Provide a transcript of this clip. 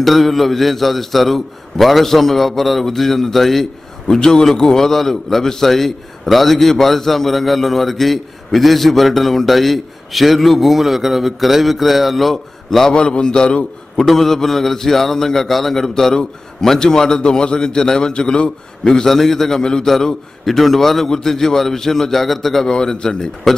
ఇంటర్వ్యూల్లో విజయం సాధిస్తారు. భాగస్వామ్య వ్యాపారాలు వృద్ధి చెందుతాయి. ఉద్యోగులకు హోదాలు లభిస్తాయి. రాజకీయ పారిశ్రామిక రంగాల్లోని వారికి విదేశీ పర్యటనలు ఉంటాయి. షేర్లు, భూముల క్రయ విక్రయాల్లో లాభాలు పొందుతారు. కుటుంబ సభ్యులను కలిసి ఆనందంగా కాలం గడుపుతారు. మంచి మాటలతో మోసగించే నైవంచకులు మీకు సన్నిహితంగా మెలుగుతారు. ఇటువంటి వారిని గుర్తించి వారి విషయంలో జాగ్రత్తగా వ్యవహరించండి.